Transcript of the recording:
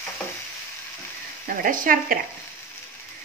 നമ്മുടെ ശർക്കര.